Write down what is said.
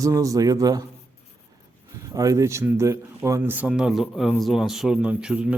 Kızınızla ya da aile içinde olan insanlarla aranızda olan sorunların çözülmesi.